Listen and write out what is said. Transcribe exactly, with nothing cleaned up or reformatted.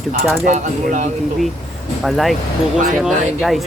YouTube channel, P L B T V. Pa-like, share na rin guys.